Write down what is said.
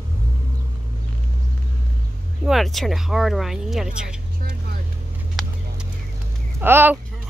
You want to turn it hard, Ryan. You got to turn it. Turn hard. Oh.